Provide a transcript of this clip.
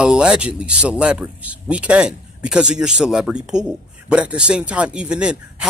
Allegedly celebrities. We can, because of your celebrity pool. But at the same time, even then, how